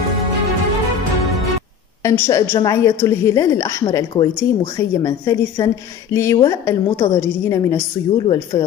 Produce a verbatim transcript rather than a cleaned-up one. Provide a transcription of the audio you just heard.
أنشأت جمعية الهلال الأحمر الكويتي مخيما ثالثا لإيواء المتضررين من السيول والفيضانات.